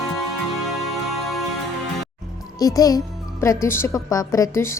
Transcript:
इथे प्रत्युषचे पप्पा प्रत्युष.